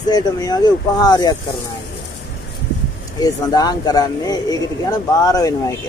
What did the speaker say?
මේ වගේ උපහාරයක් කරනවා කියලා. ඒ සඳහන් කරන්නේ ඒකට කියන බාර වෙනවා කියලා.